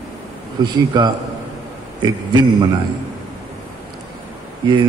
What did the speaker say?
खुशी का एक दिन मनाएं। ये।